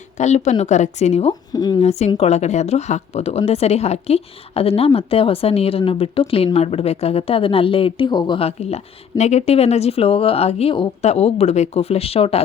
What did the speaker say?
ಕಲ್ಲುಪ್ಪನ್ನು ಕರಗಿಸಿ ನೀವು ಸಿಂಕ್ ಒಳಗಡೆ ಆದರೂ ಹಾಕ್ಬೋದು. ಒಂದೇ ಸರಿ ಹಾಕಿ ಅದನ್ನು ಮತ್ತೆ ಹೊಸ ನೀರನ್ನು ಬಿಟ್ಟು ಕ್ಲೀನ್ ಮಾಡಿಬಿಡ್ಬೇಕಾಗತ್ತೆ. ಅದನ್ನು ಅಲ್ಲೇ ಇಟ್ಟು ಹೋಗೋ ಹಾಗಿಲ್ಲ. Negative energy flow ಆಗಿ ಹೋಗ್ತಾ ಹೋಗ್ಬಿಡಬೇಕು, ಫ್ಲೆಶ್ ಔಟ್.